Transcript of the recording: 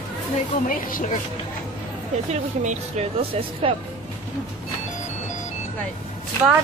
Nee, ik wil meegesleurd. Ja, natuurlijk word je meegesleurd, dat is best grap. Nee. Zwaar.